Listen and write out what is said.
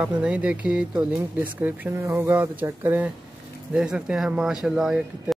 आपने नहीं देखी तो लिंक डिस्क्रिप्शन में होगा, तो चेक करें। देख सकते हैं माशाल्लाह ये कितने।